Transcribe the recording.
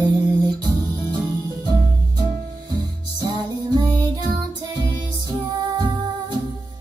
Qui s'allumait dans tes yeux.